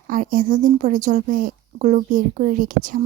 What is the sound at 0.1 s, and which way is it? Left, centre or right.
Speech, right.